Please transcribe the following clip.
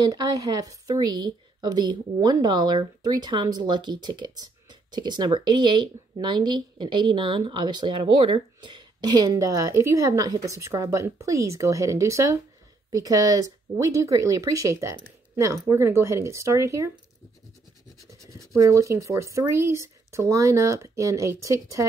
And I have three of the $1 3 times lucky tickets. Tickets number 88, 90, and 89, obviously out of order. And if you have not hit the subscribe button, please go ahead and do so, because we do greatly appreciate that. Now, we're going to go ahead and get started here. We're looking for threes to line up in a tic-tac.